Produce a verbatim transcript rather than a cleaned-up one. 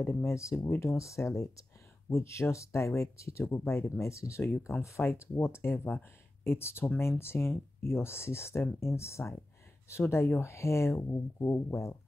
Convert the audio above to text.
The medicine, we don't sell it. We just direct you to go buy the medicine so you can fight whatever it's tormenting your system inside, so that your hair will go well.